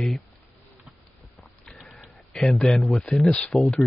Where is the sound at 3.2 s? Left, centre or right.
Centre.